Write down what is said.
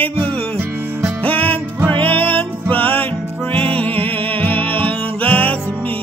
Neighbor and friend fighting friend, that's me.